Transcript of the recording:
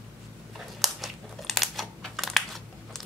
(no speech)